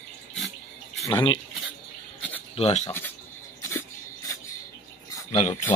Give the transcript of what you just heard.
何？どうした？なんかつま